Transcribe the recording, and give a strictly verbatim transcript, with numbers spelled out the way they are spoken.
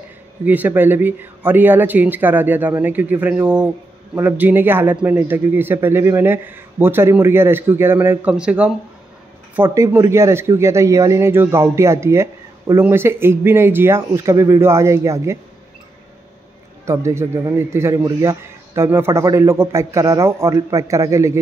क्योंकि इससे पहले भी, और ये वाला चेंज करा दिया था मैंने, क्योंकि फ्रेंड्स वो मतलब जीने की हालत में नहीं था, क्योंकि इससे पहले भी मैंने बहुत सारी मुर्गियाँ रेस्क्यू किया था। मैंने कम से कम फोर्टी मुर्गियाँ रेस्क्यू किया था। ये वाली नहीं जो गाउटी आती है, उन लोग में से एक भी नहीं जिया, उसका भी वीडियो आ जाएगी आगे। तो आप देख सकते हो फ्रेंड्स इतनी सारी मुर्गियाँ। तो अब मैं फटाफट इन लोग को पैक करा रहा हूँ और पैक करा के लेके।